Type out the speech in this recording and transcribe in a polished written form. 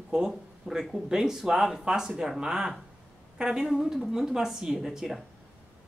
Ficou um recuo bem suave, fácil de armar. Carabina muito, muito macia de atirar.